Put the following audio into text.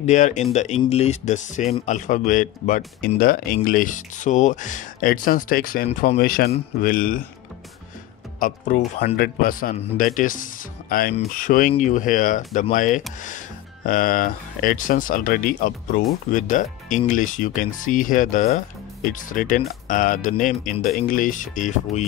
There in the English, the same alphabet but in the English. So AdSense tax information will approve 100%. That is, I'm showing you here the my AdSense already approved with the English. You can see here the it's written the name in the English. If we